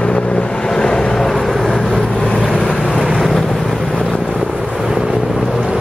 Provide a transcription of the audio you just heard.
(no speech)